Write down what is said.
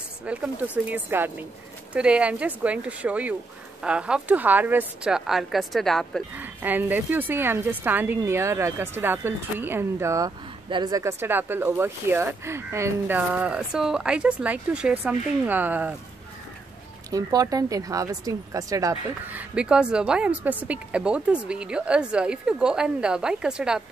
Welcome to Suhi's Gardening. Today I'm just going to show you how to harvest our custard apple. And if you see, I'm just standing near a custard apple tree, and there is a custard apple over here. And so I just like to share something important in harvesting custard apple, because why I'm specific about this video is if you go and buy custard apple